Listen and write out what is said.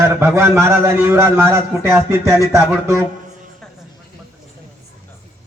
तर भगवान महाराज आणि युवराज महाराज कुठे असतील त्यांनी ताबडतोब.